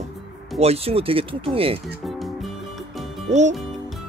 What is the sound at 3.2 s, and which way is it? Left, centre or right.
Speech, right.